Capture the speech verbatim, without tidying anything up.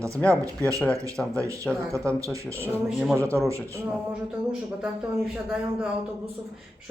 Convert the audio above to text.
No to miało być pieszo jakieś tam wejście, Tak. tylko tam coś jeszcze nie No myślę, może to ruszyć. No. No może to ruszy, bo tak to oni wsiadają do autobusów.